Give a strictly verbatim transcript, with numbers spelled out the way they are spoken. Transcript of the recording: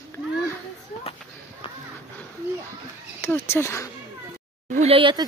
তো চলো। ভুলে যেতে।